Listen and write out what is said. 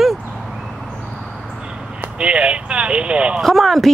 Yeah. Amen. Come on, people.